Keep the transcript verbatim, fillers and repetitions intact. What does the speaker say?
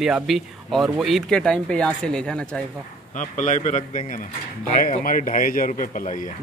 आप भी, और वो ईद के टाइम पे यहाँ से ले जाना चाहेगा। हाँ, पलाई पे रख देंगे ना। ढाई तो हमारी ढाई हजार रुपये पलाई है।